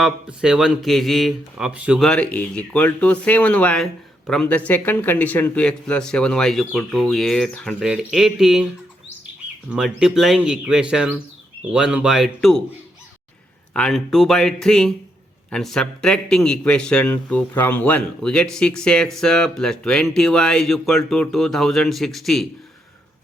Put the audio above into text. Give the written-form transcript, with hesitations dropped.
Of 7 kg of sugar is equal to 7y. From the second condition, 2x plus 7y is equal to 880. Multiplying equation 1 by 2 and 2 by 3 and subtracting equation 2 from 1, we get 6x plus 20y is equal to 2060.